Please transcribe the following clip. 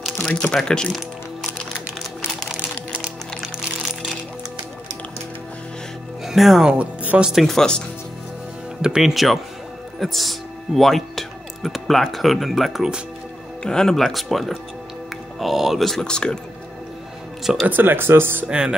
I like the packaging. Now, first thing first, the paint job. It's white with black hood and black roof and a black spoiler. Always looks good. So it's a Lexus, and